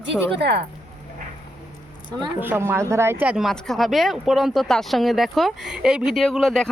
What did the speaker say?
সব মাছ ধরা হয়েছে, আজ মাছ খাওয়াবে। উপরন্ত তার সঙ্গে দেখো এই ভিডিওগুলো দেখা।